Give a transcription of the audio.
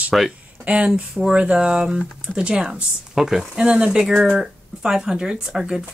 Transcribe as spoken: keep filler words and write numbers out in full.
Right. And for the, um, the jams. Okay. And then the bigger five hundreds are good.